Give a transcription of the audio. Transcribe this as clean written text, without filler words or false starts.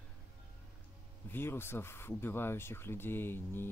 вирусов, убивающих людей, ни